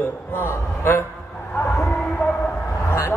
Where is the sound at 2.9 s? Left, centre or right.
Left.